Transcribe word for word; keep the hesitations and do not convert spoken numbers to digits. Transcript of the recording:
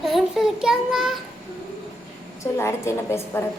சொல்லிக்காங்க. சொல்லு, அடுத்து என்ன பேச போகிற?